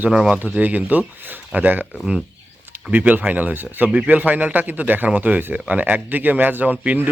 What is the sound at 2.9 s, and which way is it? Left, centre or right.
Speech, right.